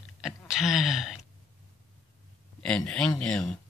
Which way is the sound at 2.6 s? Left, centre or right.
Centre.